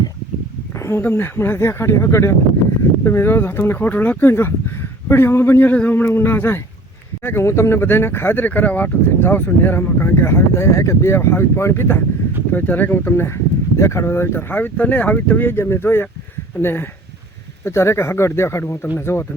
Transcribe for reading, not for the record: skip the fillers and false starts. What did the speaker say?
હું તમને હમણાં દેખાડી હગડ. તમે જો તો તમને ખોટું લાગતું હોય ને તો વિડીયોમાં બની રહેજો, હમણાં હું ના જાય કે હું તમને બધાને ખાતરી કરાવવા આટું થઈને જાઉં છું નેરામાં, કારણ કે હાવી જાય કે બે હાવી પાણી પીતા. તો અત્યારે કે હું તમને દેખાડવા જાઉં. અત્યારે હાવી તો નહીં, હાવી તો વી ગયા મેં જોઈએ. અને અત્યારે કે હગડ દેખાડું હું તમને, જોવો તમે.